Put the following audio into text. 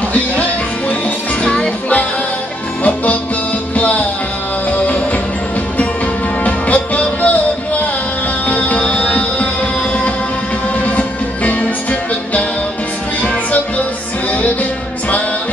He has wings to fly above the clouds, above the clouds. Who's tripping down the streets of the city, smiling.